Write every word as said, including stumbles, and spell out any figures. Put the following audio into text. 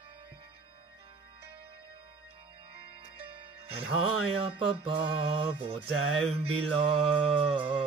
And high up above or down below.